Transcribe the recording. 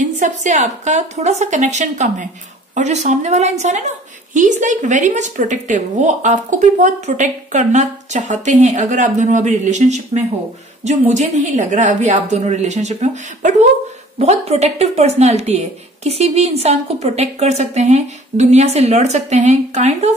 इन सब से आपका थोड़ा सा कनेक्शन कम है। और जो सामने वाला इंसान है ना, he is like very much protective, वो आपको भी बहुत प्रोटेक्ट करना चाहते हैं अगर आप दोनों अभी रिलेशनशिप में हो, जो मुझे नहीं लग रहा अभी आप दोनों रिलेशनशिप में हो, बट वो बहुत प्रोटेक्टिव पर्सनालिटी है, किसी भी इंसान को प्रोटेक्ट कर सकते हैं, दुनिया से लड़ सकते हैं, काइंड ऑफ।